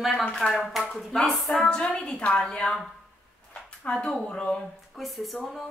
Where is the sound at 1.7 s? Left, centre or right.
Centre.